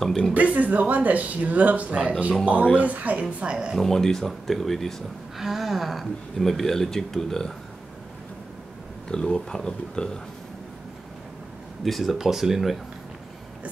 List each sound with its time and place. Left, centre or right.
0.0 s speech: centre
0.3 s speech: right
3.7 s speech: centre
9.1 s speech: centre
11.8 s speech: centre